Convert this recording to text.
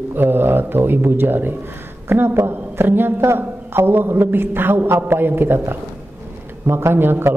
Atau ibu jari. Kenapa? Ternyata Allah lebih tahu apa yang kita tahu. Makanya kalau